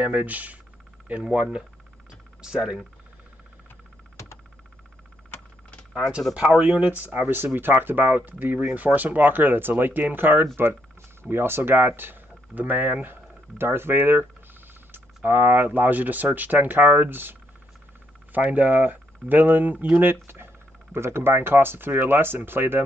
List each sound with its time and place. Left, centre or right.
0.0 s speech: right
1.2 s speech: centre
6.3 s speech: right
14.9 s speech: right
20.9 s speech: right